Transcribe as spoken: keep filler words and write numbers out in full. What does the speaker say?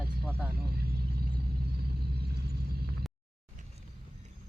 చచ్చిపోతాను.